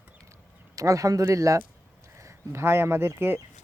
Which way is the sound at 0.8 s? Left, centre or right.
Right.